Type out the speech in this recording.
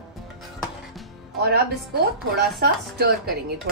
और अब इसको थोड़ा सा स्टर करेंगे।